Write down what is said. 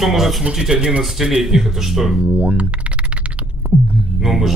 Что может смутить 11-летних? Это что? Ну, мы же